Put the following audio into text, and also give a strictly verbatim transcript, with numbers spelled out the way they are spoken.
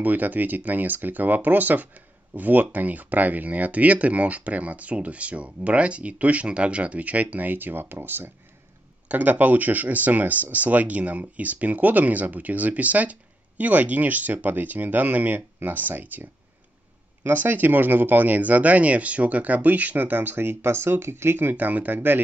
Будет ответить на несколько вопросов. Вот на них правильные ответы, можешь прямо отсюда все брать и точно так же отвечать на эти вопросы. Когда получишь СМС с логином и с пин-кодом, не забудь их записать и логинишься под этими данными на сайте. На сайте можно выполнять задания, все как обычно, там сходить по ссылке, кликнуть там и так далее.